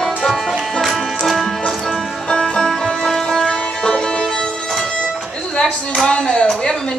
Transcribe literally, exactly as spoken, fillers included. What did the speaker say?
This is actually one uh, we haven't been